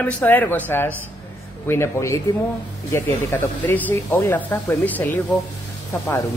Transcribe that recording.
Στο έργο σας, που είναι πολύτιμο, γιατί αντικατοπτρίζει όλα αυτά που εμείς σε λίγο θα πάρουμε.